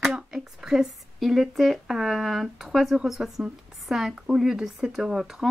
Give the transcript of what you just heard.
Express, il était à 3,65 € au lieu de 7,30 €.